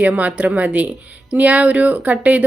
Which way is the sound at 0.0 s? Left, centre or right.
Right.